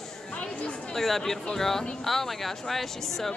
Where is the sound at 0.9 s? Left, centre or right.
Centre.